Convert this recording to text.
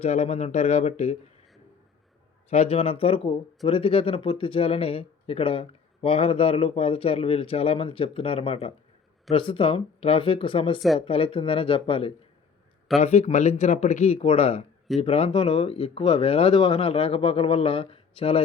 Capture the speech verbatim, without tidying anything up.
చాలామంది ఉంటారు కాబట్టి సాధ్యమైనంత వరకు త్వరితగతిన పూర్తి చేయాలని ఇక్కడ వాహనదారులు, పాదచారులు వీళ్ళు చాలామంది చెప్తున్నారన్నమాట. ప్రస్తుతం ట్రాఫిక్ సమస్య తలెత్తిందనే చెప్పాలి. ట్రాఫిక్ మళ్లించినప్పటికీ కూడా ఈ ప్రాంతంలో ఎక్కువ వేలాది వాహనాలు రాకపోకల వల్ల చాలా.